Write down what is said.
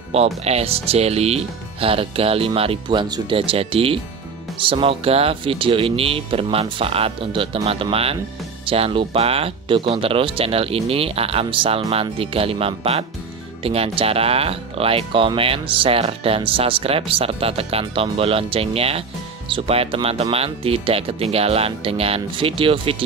Pop es jelly harga 5 ribuan sudah jadi. Semoga video ini bermanfaat untuk teman-teman. Jangan lupa dukung terus channel ini Aam Salman 354 dengan cara like, comment, share, dan subscribe, serta tekan tombol loncengnya supaya teman-teman tidak ketinggalan dengan video-video.